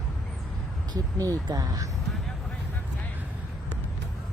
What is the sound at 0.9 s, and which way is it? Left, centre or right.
Speech, right.